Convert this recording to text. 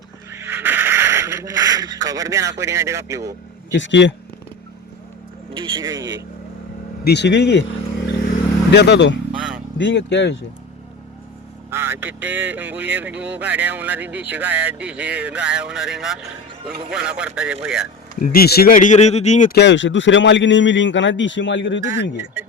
खबर देना पड़ेगा देख अपने को। किसकी? देशी गई है। देशी गई की देता तो। हाँ। देंगे, क्या विषय? हाँ, कितने उनको एक दो गाड़ियाँ होना देशी गाया, देशी गाया होना रहेगा, उनको बोलना पड़ता है भैया। देशी गाड़ी की रही तो देंगे, क्या विषय? दूसरे माल की नहीं मिलेंगे ना, देशी माल की रही तो देंगे।